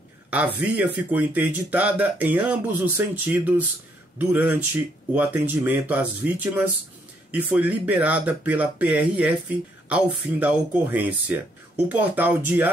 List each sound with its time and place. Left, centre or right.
0.3 s speech: centre